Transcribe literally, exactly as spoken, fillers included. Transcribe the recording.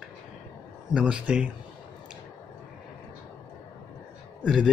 नमस्ते। हृदय।